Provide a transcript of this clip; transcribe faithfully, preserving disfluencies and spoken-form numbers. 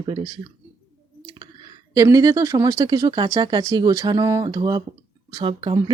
পেরেছি। এমনিতে তো সমস্ত কিছু কাচাকাচি, গোছানো, ধোয়া সব কমপ্লিট।